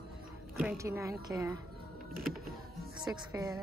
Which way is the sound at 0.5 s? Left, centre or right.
Centre.